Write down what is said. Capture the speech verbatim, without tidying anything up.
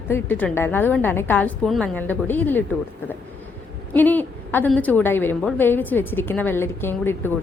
ഇട്ടിട്ടുണ്ടായിരുന്നു. അതുകൊണ്ടാണ് കാൽ സ്പൂൺ മഞ്ഞളുടെ പൊടി ഇതിലിട്ട് കൊടുത്തത്. ഇനി അതൊന്ന് ചൂടായി വരുമ്പോൾ വേവിച്ച് വെച്ചിരിക്കുന്ന വെള്ളരിക്കയും കൂടി ഇട്ട് കൊടുത്ത്.